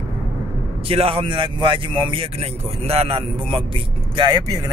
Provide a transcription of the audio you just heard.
Ci laa xam ne nag waa ji moom yegg nañ ko, ndaanaan bu mag bi, gaa yëpp yegg.